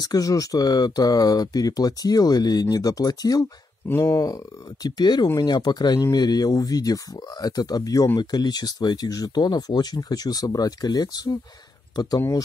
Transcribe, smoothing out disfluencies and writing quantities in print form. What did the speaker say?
Скажу, что это переплатил или недоплатил, но теперь у меня, по крайней мере, я, увидев этот объем и количество этих жетонов, очень хочу собрать коллекцию, потому